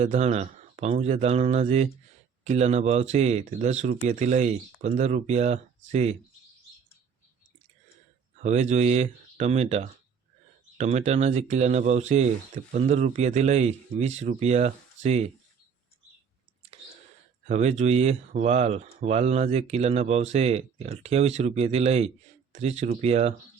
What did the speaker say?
ધાણા. પાઉંજા ધાણાના જે કિલ્લાના ભાવ છે તે 10 રૂપિયાથી લઈ 15 રૂપિયા છે. હવે જોઈએ ટમેટાં. ટમેટાના જે કિલ્લાના ભાવ છે તે 15 રૂપિયાથી લઈ 20 રૂપિયા છે. હવે જોઈએ વાલ. વાલના જે કિલ્લાના ભાવ છે તે 28 રૂપિયાથી લઈ 30 રૂપિયા.